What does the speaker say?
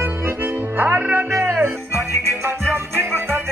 Arranè! Facci chi facciamo.